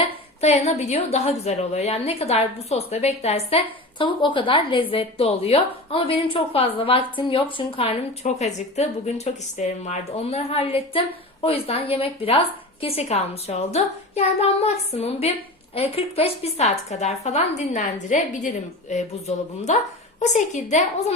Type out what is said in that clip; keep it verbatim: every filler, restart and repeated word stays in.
Dayanabiliyor. Daha güzel oluyor. Yani ne kadar bu sosla beklerse tavuk o kadar lezzetli oluyor. Ama benim çok fazla vaktim yok çünkü karnım çok acıktı. Bugün çok işlerim vardı. Onları hallettim. O yüzden yemek biraz geçe kalmış oldu. Yani ben maksimum bir kırk beş bir saat kadar falan dinlendirebilirim buzdolabımda. O şekilde o zaman.